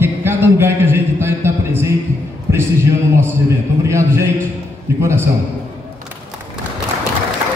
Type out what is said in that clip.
Cada lugar que a gente está, ele está presente, prestigiando o nosso evento. Obrigado, gente, de coração.